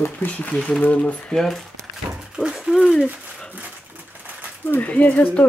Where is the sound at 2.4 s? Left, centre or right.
Centre.